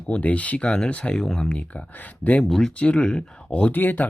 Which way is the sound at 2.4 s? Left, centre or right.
Centre.